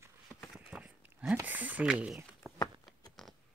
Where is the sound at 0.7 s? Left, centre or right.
Centre.